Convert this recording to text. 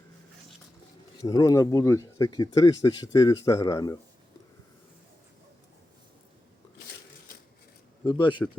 Грона будуть такі 300-400 грамів. Ви бачите?